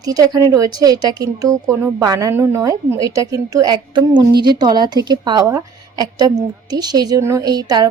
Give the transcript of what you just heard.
মূর্তিটা এখানে রয়েছে এটা কিন্তু কোনো বানানো নয়, এটা কিন্তু একদম মন্দিরের তলা থেকে পাওয়া একটা মূর্তি। সেই জন্য এই।